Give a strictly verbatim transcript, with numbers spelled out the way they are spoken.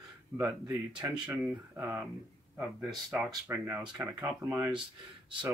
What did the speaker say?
But the tension um, of this stock spring now is kind of compromised. So.